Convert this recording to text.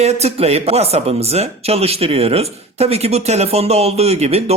Tıklayıp WhatsApp'ımızı çalıştırıyoruz. Tabii ki bu telefonda olduğu gibi.